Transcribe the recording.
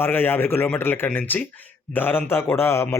సుమారుగా 50 కిలోమీటర్ల ఇక్కడి నుంచి దారంతా కూడా.